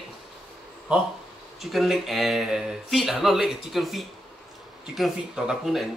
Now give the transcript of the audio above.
Huh? Chicken leg and feet lah, not leg, chicken feet. Chicken feet, tau kun and.